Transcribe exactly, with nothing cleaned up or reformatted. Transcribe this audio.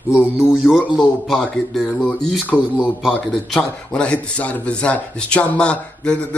Little New York little pocket there, little East Coast little pocket. That try, when I hit the side of his hat, it's trauma.